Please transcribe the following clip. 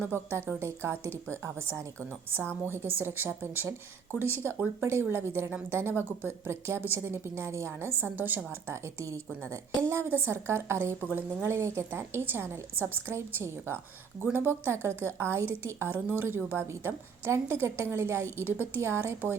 ഗുണഭോക്താക്കളുടെ കാത്തിരിപ്പ് അവസാനിക്കുന്നു. സാമൂഹിക സുരക്ഷാ പെൻഷൻ കുടിശ്ശിക ഉൾപ്പെടെയുള്ള വിതരണം ധനവകുപ്പ് പ്രഖ്യാപിച്ചതിന് പിന്നാലെയാണ് സന്തോഷവാർത്ത എത്തിയിരിക്കുന്നത്. എല്ലാവിധ സർക്കാർ അറിയിപ്പുകളും നിങ്ങളിലേക്കെത്താൻ ഈ ചാനൽ സബ്സ്ക്രൈബ് ചെയ്യുക. ഗുണഭോക്താക്കൾക്ക് 1600 രൂപ വീതം രണ്ട് ഘട്ടങ്ങളിലായി 26.